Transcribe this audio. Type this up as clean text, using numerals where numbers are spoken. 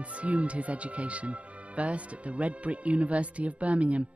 Consumed his education, first at the Red Brick University of Birmingham.